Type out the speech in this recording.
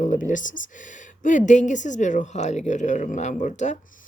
Olabilirsiniz. Böyle dengesiz bir ruh hali görüyorum ben burada.